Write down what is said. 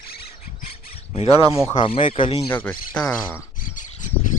Mirá la Mohamed, qué linda que está.